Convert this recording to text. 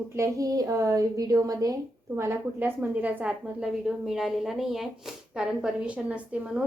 कुठल्याही व्हिडिओमध्ये तुम्हाला कुठल्याच मंदिराचा आतमधला व्हिडिओ मिळालेला नाही आहे, कारण परमिशन नसते म्हणून.